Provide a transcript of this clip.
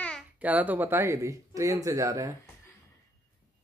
क्या तो बता ही दी, ट्रेन से जा रहे हैं।